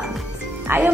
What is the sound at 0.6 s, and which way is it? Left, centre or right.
Speech, right.